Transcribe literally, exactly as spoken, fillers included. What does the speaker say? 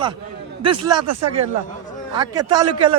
दिसलं आता सगळ्यांना, अख्ख्या तालुक्याला.